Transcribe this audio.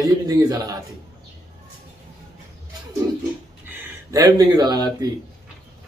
Nayebi ndenge ezalaka te, nayebi ndenge ezalaka te.